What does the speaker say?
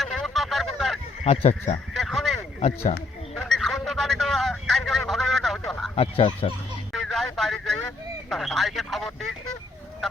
আচ্ছা আচ্ছা। সে শুনিনি। আচ্ছা। যদি শুনতো তাহলে তো কালকের ওই ঘটনাটা হতো না। আচ্ছা আচ্ছা। যাই বাড়ি যাই তার ভাইকে খবর দিয়েছি।